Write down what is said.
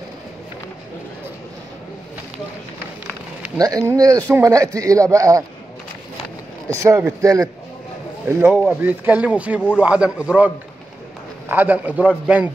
ثم نأتي إلى بقى السبب الثالث اللي هو بيتكلموا فيه، بيقولوا عدم إدراج بند.